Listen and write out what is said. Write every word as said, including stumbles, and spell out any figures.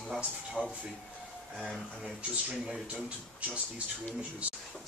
Lots of photography, um, and I just streamlined it down to just these two images.